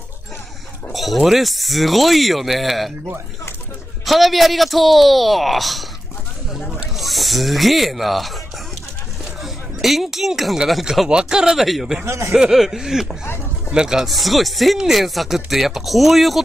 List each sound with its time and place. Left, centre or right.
0.9 s speech: centre
4.0 s speech: centre
9.4 s speech: centre
11.1 s speech: centre
12.1 s speech: right
12.4 s speech: centre
14.0 s speech: centre